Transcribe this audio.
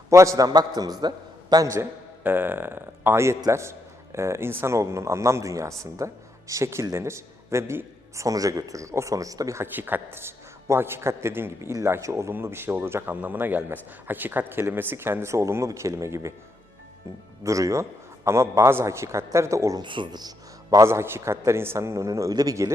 Bu açıdan baktığımızda bence ayetler insanoğlunun anlam dünyasında şekillenir ve bir sonuca götürür. O sonuç da bir hakikattir. Bu hakikat dediğim gibi illaki olumlu bir şey olacak anlamına gelmez. Hakikat kelimesi kendisi olumlu bir kelime gibi duruyor. Ama bazı hakikatler de olumsuzdur. Bazı hakikatler insanın önüne öyle bir gelir.